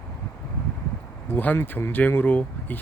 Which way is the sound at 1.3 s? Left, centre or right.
Left.